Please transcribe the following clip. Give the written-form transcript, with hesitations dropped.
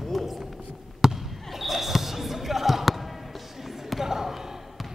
静か。静か。